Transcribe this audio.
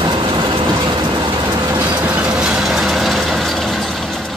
(no speech)